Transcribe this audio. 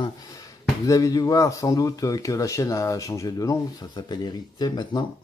Vous avez dû voir sans doute que la chaîne a changé de nom, ça s'appelle Eric T maintenant.